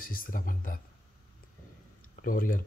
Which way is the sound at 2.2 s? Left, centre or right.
Left.